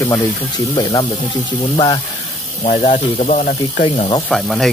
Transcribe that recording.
Trên màn hình 0975 709 943. Ngoài ra thì các bác đăng ký kênh ở góc phải màn hình.